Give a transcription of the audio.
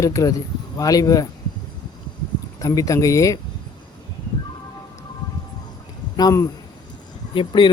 இருக்கிறது. வாலிப தம்பி தங்கையே, நாம் எப்படி?